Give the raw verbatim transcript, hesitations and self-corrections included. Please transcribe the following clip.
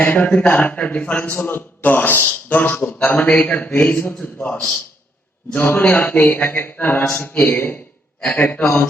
একটা থেকে আরেকটা ডিফারেন্স হলো দশ, দশ গুণ, তার মানে এটার বেজ হচ্ছে দশ। যখনই আপনি এক একটা রাশিকে এক একটা অংশ।